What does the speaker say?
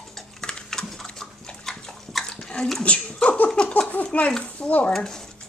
I all over my floor.